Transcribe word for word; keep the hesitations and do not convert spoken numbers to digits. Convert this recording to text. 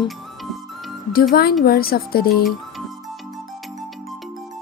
Divine Verse of the Day.